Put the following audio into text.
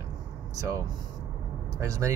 So there's many